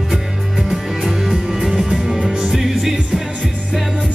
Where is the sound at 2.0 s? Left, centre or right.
Right.